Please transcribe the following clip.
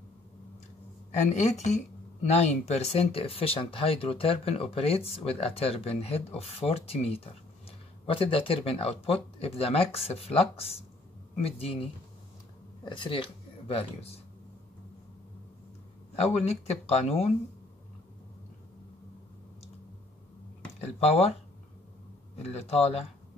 An 89% efficient hydroturbine operates with a turbine head of 40 meter. What is the turbine output if the max flux؟ مديني 3 values. أول نكتب قانون ال power اللي طالع.